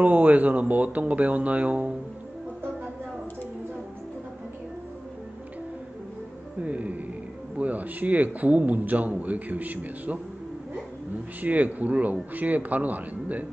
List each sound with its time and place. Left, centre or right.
0.0 s a man's voice: right
6.6 s a man's voice: right
11.4 s a man's voice: right